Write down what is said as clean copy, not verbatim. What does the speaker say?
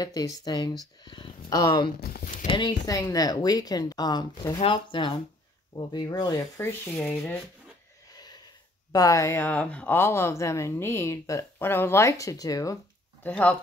Get these things. Anything that we can to help them will be really appreciated by all of them in need. But what I would like to do to help